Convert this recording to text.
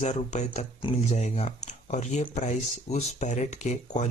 रुपये तक मिल जाएगा और ये प्राइस उस पैरेट के क्वालिटी।